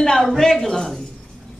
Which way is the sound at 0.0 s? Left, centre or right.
Centre.